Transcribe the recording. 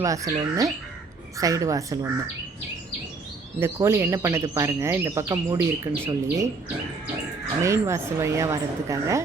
வாசல் ஒன்று, சைடு வாசல் ஒன்று. இந்த கோழி என்ன பண்ணுது பாருங்கள். இந்த பக்கம் மூடி இருக்குன்னு சொல்லி மெயின் வாசல் வழியாக வர்றதுக்காக.